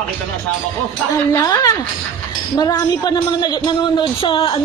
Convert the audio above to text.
Makita ng asawa ko. Ala! Marami pa namang nanonood sa ano.